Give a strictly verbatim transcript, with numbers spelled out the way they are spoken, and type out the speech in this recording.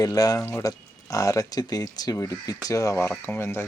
എല്ലാം കൂടെ അരച്ച് തേച്ച് പിടിപ്പിച്ച് വറക്കുമ്പോൾ എന്താ.